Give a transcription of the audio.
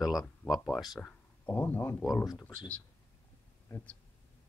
Vapaassa On, puolustuksessa. Siis nyt.